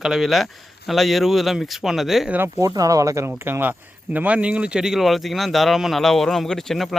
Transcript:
கலவையில் நல்லா எருவு இதெல்லாம் மிக்ஸ் பண்ணது, இதெல்லாம் போட்டு நல்லா வளர்க்குறேங்க. ஓகேங்களா? இந்த மாதிரி நீங்களும் செடிகள் வளர்த்திங்கன்னா தாராளமாக நல்லா வரும். நம்மக்கிட்ட சின்ன.